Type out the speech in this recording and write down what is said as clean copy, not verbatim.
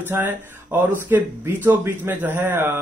है और उसके बीचों बीच में जो है।